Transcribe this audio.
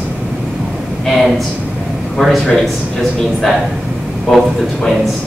And coordinate rates just means that both of the twins